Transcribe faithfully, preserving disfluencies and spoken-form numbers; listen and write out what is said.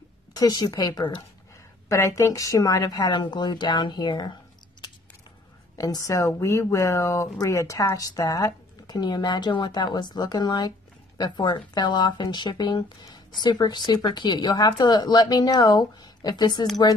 tissue paper, but I think she might have had them glued down here. And so we will reattach that. Can you imagine what that was looking like before it fell off in shipping? Super, super cute. You'll have to let me know if this is where